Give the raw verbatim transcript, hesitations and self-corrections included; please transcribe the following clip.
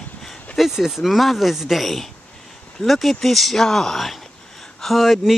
This is Mother's Day. Look at this yard. H U D needs.